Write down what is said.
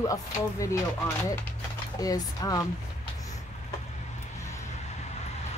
A full video on it is.